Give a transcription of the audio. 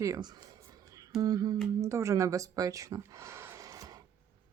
Угу, дуже небезпечно.